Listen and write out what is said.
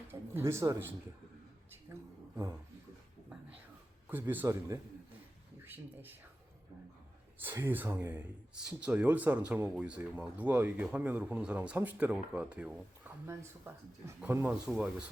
몇 살이신데? 지금 어. 많아요. 그래서 몇 살인데? 64이요. 세상에 진짜 10살은 젊어 보이세요. 막 누가 이게 화면으로 보는 사람은 30대라고 할 것 같아요. 겉만 수박. 겉만 수박 이거.